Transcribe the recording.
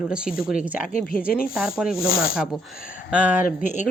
আলুটা সিদ্ধ করে রেখেছি, আগে ভেজে নিই, তারপরে এগুলো মাখাবো। আর এগুলো।